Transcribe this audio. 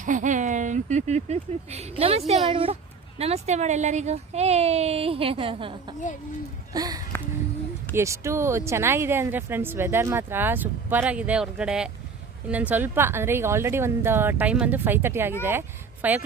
ನಮಸ್ತೆ ಮಾಡ್ಬಿಡು, ನಮಸ್ತೆ ಮಾಡು ಎಲ್ಲರಿಗೂ. ಹೇ, ಎಷ್ಟು ಚೆನ್ನಾಗಿದೆ ಅಂದರೆ ಫ್ರೆಂಡ್ಸ್, ವೆದರ್ ಮಾತ್ರ ಸೂಪರಾಗಿದೆ ಹೊರಗಡೆ. ಇನ್ನೊಂದು ಸ್ವಲ್ಪ ಅಂದರೆ ಈಗ ಆಲ್ರೆಡಿ ಒಂದು ಟೈಮ್ ಒಂದು 5:30 ಆಗಿದೆ. 5.